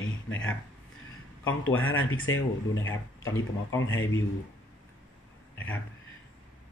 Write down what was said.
นะครับ กล้องตัว 5 ล้านพิกเซลดูนะครับ ตอนนี้ผมเอากล้อง High View นะครับ